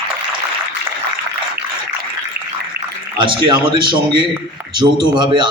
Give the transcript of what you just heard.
আজকে আমাদের সঙ্গে যৌথভাবে।